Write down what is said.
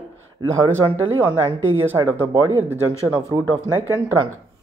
Horizontally on the anterior side of the body at the junction of root of neck and trunk.